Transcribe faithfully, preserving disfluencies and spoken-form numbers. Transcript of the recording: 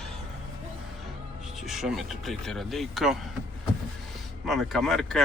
Ściszymy tutaj te radyjko. Mamy kamerkę.